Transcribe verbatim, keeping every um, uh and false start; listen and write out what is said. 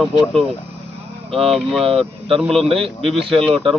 Port ఆ, మ- టర్ములు ఉంది, బీబీసీఎల్ టర్మ్.